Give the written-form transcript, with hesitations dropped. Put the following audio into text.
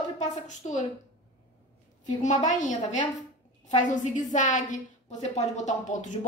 E passa a costura. Fica uma bainha, tá vendo? Faz um zigue-zague. Você pode botar um ponto de